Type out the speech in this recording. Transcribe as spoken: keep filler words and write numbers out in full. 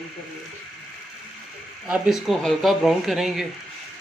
अब इसको हल्का ब्राउन करेंगे।